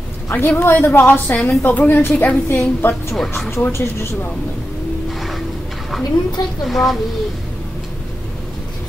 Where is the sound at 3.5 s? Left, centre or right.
Left.